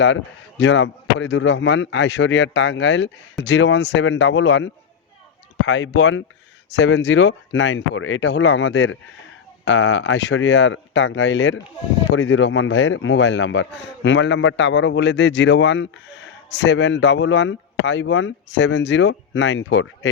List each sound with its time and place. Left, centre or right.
0.0 s a man's voice: left